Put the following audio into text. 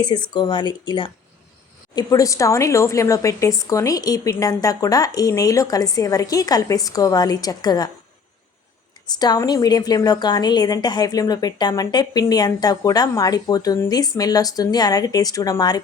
వేసేసుకోవాలి ఇలా. ఇప్పుడు స్టవ్ని లో ఫ్లేమ్లో పెట్టేసుకొని ఈ పిండి అంతా కూడా ఈ నెయ్యిలో కలిసే వరకు కలిపేసుకోవాలి చక్కగా. స్టవ్ని మీడియం ఫ్లేమ్లో కానీ లేదంటే హై ఫ్లేమ్లో పెట్టామంటే పిండి అంతా కూడా మాడిపోతుంది, స్మెల్ వస్తుంది, అలాగే టేస్ట్ కూడా.